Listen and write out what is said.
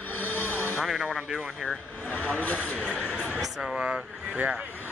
I don't even know what I'm doing here. So, yeah.